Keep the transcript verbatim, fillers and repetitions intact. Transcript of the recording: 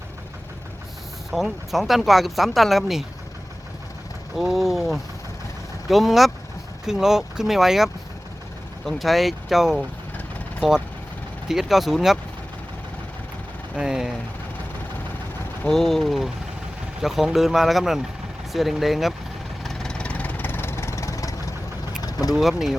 สองสองตันกว่าเกือบสามตันแล้วครับนี่ โอ้ จมครับ ครึ่งโลขึ้นไม่ไหวครับ ต้องใช้เจ้า Ford ที เอส เก้าสิบ ครับ เออ โอ้ เจ้าของเดินมาแล้วครับนั่น เสื้อแดงๆครับ มาดูครับนี่